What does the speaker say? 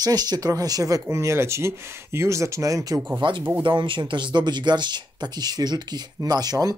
Szczęście trochę siewek u mnie leci i już zaczynają kiełkować, bo udało mi się też zdobyć garść takich świeżutkich nasion.